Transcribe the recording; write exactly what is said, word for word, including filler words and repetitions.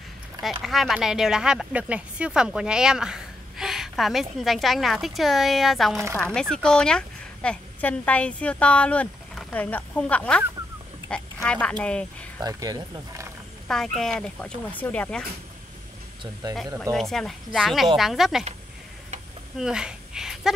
Đấy, hai bạn này đều là hai bạn đực này, siêu phẩm của nhà em ạ. Phả dành cho anh nào thích chơi dòng phả Mexico nhá. Đây, chân tay siêu to luôn, rồi ngậm khung gọng lắm. Đấy, hai bạn này tai ke đẹp luôn. Tai ke để gọi chung là siêu đẹp nhá. Đấy, Chân tay rất là to. mọi Người xem này, dáng này, dáng dấp này. Người rất